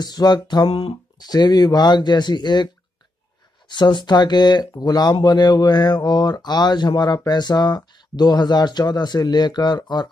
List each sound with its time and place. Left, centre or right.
0.0 s speech: left